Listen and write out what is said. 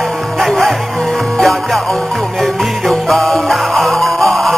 ပြကြအောင်ကျုံနေမိတို့ပါ။